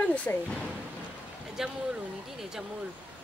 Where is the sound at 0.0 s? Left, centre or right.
Left.